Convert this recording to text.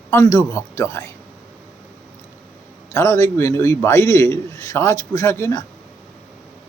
অন্ধভক্ত হয়। তারা দেখবেন ওই বাইরের সাজ পোশাকে না।